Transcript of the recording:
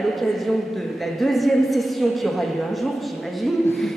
À l'occasion de la deuxième session qui aura lieu un jour, j'imagine.